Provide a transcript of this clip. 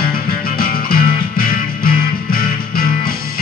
(no speech)